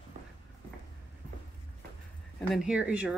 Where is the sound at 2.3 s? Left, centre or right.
Centre.